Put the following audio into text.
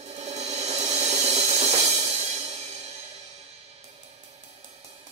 (no speech)